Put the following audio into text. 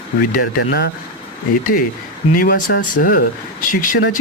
विद्यार्थ्यांना येथे निवासासह शिक्षणाची.